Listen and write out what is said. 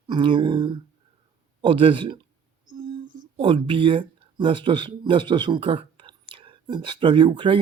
odbije na stosunkach w sprawie Ukrainy.